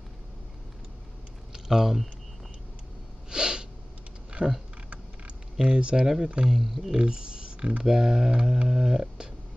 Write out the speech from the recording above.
Huh. Is that everything? Is that...